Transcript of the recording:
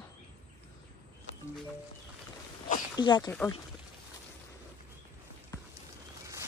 Đi ra trời ơi.